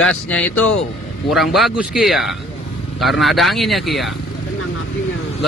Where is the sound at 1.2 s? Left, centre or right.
Centre.